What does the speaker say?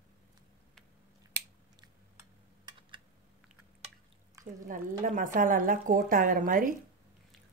இது நல்லா மசாலாலாம் கோட் ஆகிற மாதிரி.